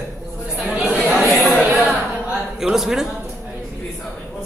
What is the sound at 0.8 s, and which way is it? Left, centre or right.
Chatter, right.